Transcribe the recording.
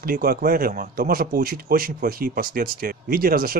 Склейку аквариума, то можно получить очень плохие последствия в виде разошедшегося.